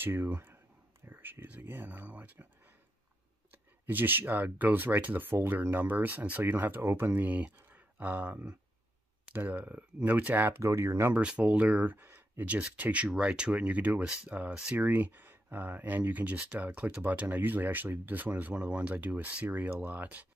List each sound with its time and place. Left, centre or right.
0.0 s speech: right
1.9 s speech: right
3.8 s speech: right
10.6 s speech: right
11.1 s speech: centre; by 12.4 s right
12.4 s speech: right